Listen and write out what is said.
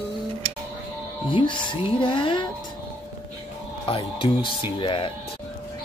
You see that? I do see that.